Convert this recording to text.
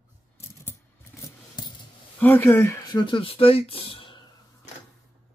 Okay, let's go to the States.